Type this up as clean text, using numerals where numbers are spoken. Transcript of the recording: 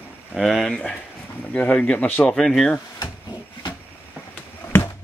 And I'm gonna go ahead and get myself in here.